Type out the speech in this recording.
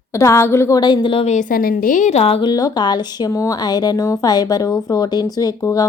రాగులు కూడా ఇందులో వేసానండి. రాగుల్లో calcium, iron, fibre, proteins ఎక్కువగా.